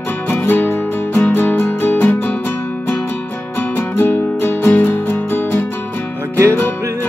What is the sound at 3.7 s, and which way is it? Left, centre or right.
Music, left.